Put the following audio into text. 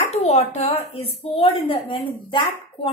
water is poured in the, when that